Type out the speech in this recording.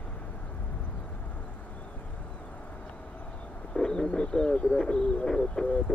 Good afternoon.